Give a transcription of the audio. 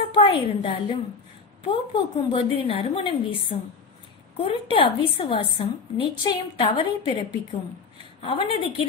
இருந்தாலும் பூ பூக்கும்போது நறுமணம் வீசும். குருட்டு அவிசுவாசம் நிச்சயம் தவறை பிறப்பிக்கும். அவனது.